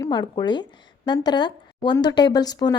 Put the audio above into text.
ಮಾಡ್ಕೊಳ್ಳಿ. ನಂತರ 1 table spoon.